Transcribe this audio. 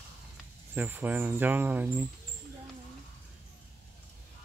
Se fueron, ya van a venir.